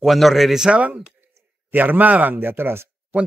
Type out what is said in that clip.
Cuando regresaban, te armaban de atrás.